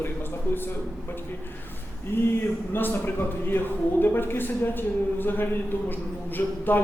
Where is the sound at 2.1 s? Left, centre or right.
Left.